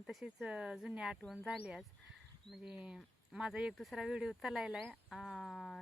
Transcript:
तशीच जुनी आठवण झाली आज. म्हणजे माझा एक दुसरा व्हिडिओ चालायला आहे.